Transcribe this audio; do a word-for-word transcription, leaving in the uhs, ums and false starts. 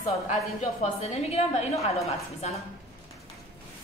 سانت از اینجا فاصله می‌گیرم و اینو علامت می‌زنم.